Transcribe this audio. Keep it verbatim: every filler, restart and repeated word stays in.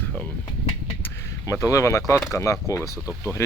Ем, Металева накладка на колесо. Тобто.